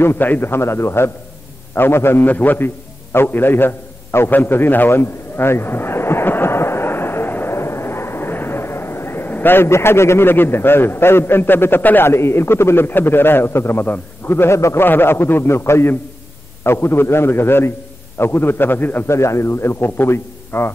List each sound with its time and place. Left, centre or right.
0.0 s a man's voice: left
19.0 s a man's voice: left